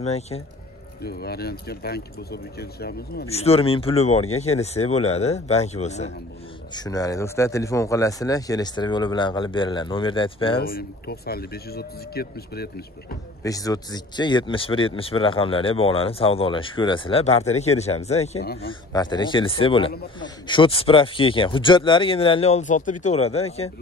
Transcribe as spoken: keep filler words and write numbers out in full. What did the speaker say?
Aka? Yo'q, variantga bank bo'lsa bu kelishamizmi? uch to'rt ming puli borga kelishsak bo'ladi, bank bo'lsa. Tushunarli. Do'stlar, telefon qilasizlar, kelishtirib yo'li bilan qilib beriladi. Nomerni aytib qo'yamiz. to'qson besh yuz o'ttiz ikki yetmish bir yetmish bir. besh yuz o'ttiz ikki yetmish bir yetmish bir raqamlariga bog'lanib savdolashib ko'rasizlar. Barterga kelishamiz aka. Barterga kelishsak bo'ladi. Shot spravka ekan. Hujjatlari generalniy oldi sotdi bitaveradi aka.